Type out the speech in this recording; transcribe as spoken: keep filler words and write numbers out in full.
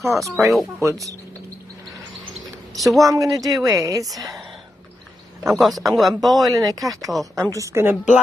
Can't spray upwards. So what I'm going to do is, I've got, I'm, I'm boiling a kettle. I'm just going to blast.